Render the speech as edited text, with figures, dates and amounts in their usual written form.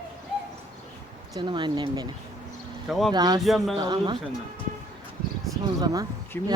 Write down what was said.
Canım annem benim. Tamam, geleceğim ben, alırım senden. Son zaman. Kim?